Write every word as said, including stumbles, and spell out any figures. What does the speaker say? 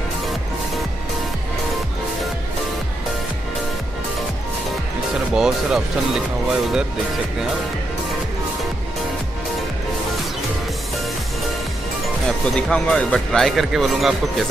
इस तरह बहुत सारा ऑप्शन लिखा हुआ है उधर, देख सकते हैं आप। मैं आपको दिखाऊंगा, एक बार ट्राई करके बोलूँगा आपको कैसा।